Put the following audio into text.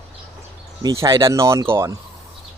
มีชัยดันนอนก่อน